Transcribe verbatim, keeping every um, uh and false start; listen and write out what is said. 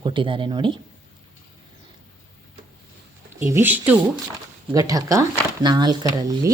ಕೊಟ್ಟಿದ್ದಾರೆ ನೋಡಿ. ಇವಿಷ್ಟು ಘಟಕ ನಾಲ್ಕರಲ್ಲಿ.